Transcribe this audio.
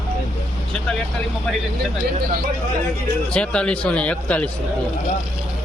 46 41માં. 4641 રૂપિયા.